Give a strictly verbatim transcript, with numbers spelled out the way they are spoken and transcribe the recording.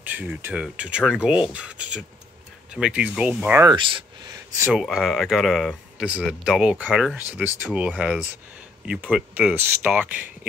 to, to, to turn gold, to, to make these gold bars. So uh, I got a, this is a double cutter. So this tool has, you put the stock